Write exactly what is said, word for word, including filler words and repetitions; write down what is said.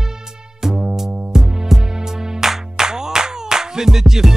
Findet ihr